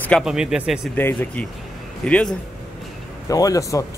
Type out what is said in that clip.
Escapamento dessa S10 aqui, beleza? Então olha só.